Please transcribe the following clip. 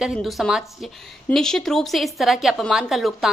हिंदू समाज निश्चित रूप से इस तरह के अपमान का लोकतांत्रिक।